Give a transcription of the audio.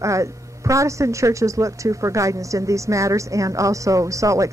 Protestant churches look to for guidance in these matters, and also Salt Lake.